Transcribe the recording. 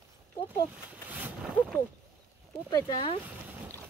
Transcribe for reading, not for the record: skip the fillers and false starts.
뽀뽀, 뽀뽀, 뽀뽀 자.